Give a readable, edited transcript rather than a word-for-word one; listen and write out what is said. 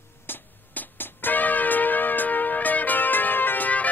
(no speech)